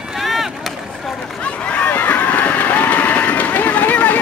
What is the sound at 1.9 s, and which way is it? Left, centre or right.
Run, left.